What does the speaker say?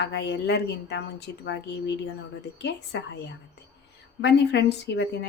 ಆಗ ಎಲ್ಲರಿಗಿಂತ ಮುಂಚಿತವಾಗಿ ವಿಡಿಯೋ ನೋಡೋದಕ್ಕೆ ಸಹಾಯ ಆಗುತ್ತೆ. ಬನ್ನಿ ಫ್ರೆಂಡ್ಸ್, ಇವತ್ತಿನ.